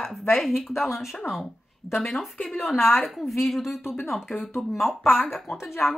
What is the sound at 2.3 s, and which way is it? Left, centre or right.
Speech, left.